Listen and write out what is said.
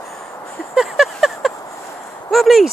Wobblies!